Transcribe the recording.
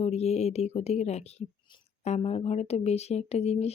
সরিয়ে এদিক ওদিক রাখি। আমার ঘরে তো বেশি একটা জিনিস।